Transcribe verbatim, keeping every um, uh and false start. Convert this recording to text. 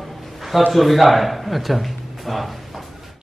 सब सुविधा है। अच्छा। हाँ।